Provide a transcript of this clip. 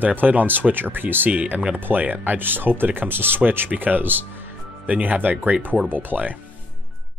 Whether I play it on Switch or PC, I'm going to play it. I just hope that it comes to Switch because then you have that great portable play.